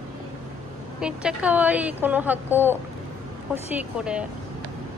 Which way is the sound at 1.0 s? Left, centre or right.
Centre.